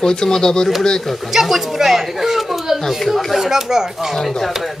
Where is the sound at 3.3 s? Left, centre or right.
Centre.